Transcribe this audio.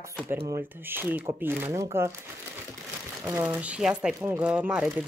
Super mult și copiii mănâncă. Și asta e pungă mare de